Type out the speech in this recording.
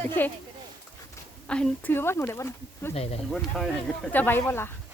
โอเค อ่ะถือว่าหนูได้บ่ ได้ได้ จะไว้บ่ล่ะ